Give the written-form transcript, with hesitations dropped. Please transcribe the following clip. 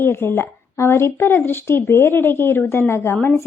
ಇರಲಿಲ್ಲ. ಅವರಿಬ್ಬರ ದೃಷ್ಟಿ ಬೇರೆಡೆಗೆ ಇರುವುದನ್ನು ಗಮನಿಸಿ.